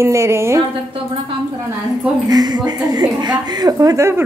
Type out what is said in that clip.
ले रहे हैं। तब तक तो अपना काम कराना है, कोल्ड ड्रिंक की बोतल लेगा। वो तो।